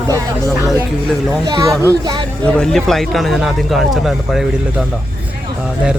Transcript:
നമ്മൾ ക്യൂവിൽ long Q ആണ്. ഇത് വലിയ ഫ്ലൈറ്റാണ്. ഞാൻ ആദ്യം കാണിച്ചിട്ടുണ്ടായിരുന്നു പഴയ വീഡിയോയിൽ. ഇതാണ്ടോ നേരത്തെ.